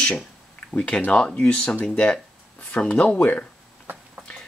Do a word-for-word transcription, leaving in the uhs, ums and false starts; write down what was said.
We cannot use something that from nowhere.